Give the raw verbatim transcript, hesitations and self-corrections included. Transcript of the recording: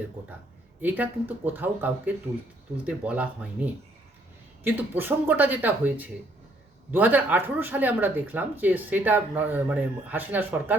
কোটা, এটা কিন্তু কোথাও কাউকে তুলতে বলা হয়নি। কিন্তু প্রসঙ্গটা যেটা হয়েছে, দু হাজার আঠেরো সালে আমরা দেখলাম যে সেটা মানে হাসিনা সরকার।